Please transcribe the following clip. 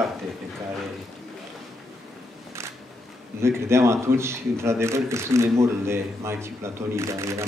Pe care noi credeam atunci, într-adevăr, că sunt memoriile Maicii Platonida. Era